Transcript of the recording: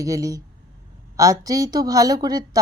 গেলি। আত্রেয়ী তো ভালো করে।